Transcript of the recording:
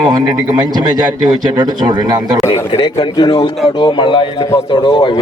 మోహన్ రెడ్డికి మంచి మెజార్టీ వచ్చేటట్టు చూడండి అందరూ. ఇక్కడే కంటిన్యూ అవుతాడో మళ్ళా వెళ్ళిపోతాడో.